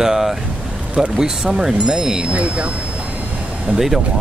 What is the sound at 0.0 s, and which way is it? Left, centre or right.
Vehicle, centre.